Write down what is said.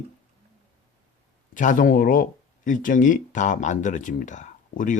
자동으로 일정이 다 만들어집니다. 우리가.